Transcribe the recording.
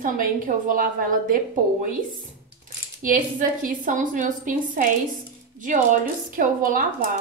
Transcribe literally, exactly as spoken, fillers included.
Também que eu vou lavar ela depois. E esses aqui são os meus pincéis de olhos que eu vou lavar.